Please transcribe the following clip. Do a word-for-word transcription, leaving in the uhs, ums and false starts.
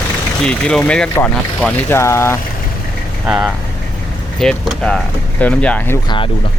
กี่กิโลเมตรกันก่อนครับ ก่อนที่จะ อ่า test อ่าเติมน้ำยาให้ลูกค้าดูเนาะ